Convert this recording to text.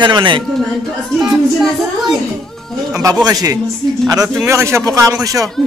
মানে? বাবু খাইছে। আৰু তুমিও খাইছা, পকা আম খাইছ।